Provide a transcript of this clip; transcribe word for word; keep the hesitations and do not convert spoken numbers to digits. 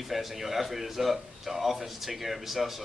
Defense and your effort is up, the offense will take care of itself. So.